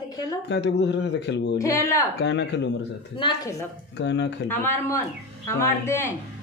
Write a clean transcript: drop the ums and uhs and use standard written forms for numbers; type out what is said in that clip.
खेलब। का तो एक दूसरे साथे खेलबो होली? खेलब। काहे ना खेलबो हमारे साथे? ना खेलब। काहे ना खेलबो? हमार मन, हमार देह।